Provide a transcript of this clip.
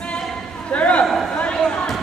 Sarah.